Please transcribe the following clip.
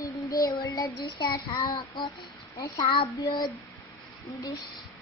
Hindi, wala di sa asawa ko. Nasa abroad. Hindi.